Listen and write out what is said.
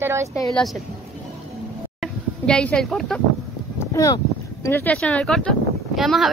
Este láser. Ya hice el corto. No, no estoy haciendo el corto. Vamos a ver.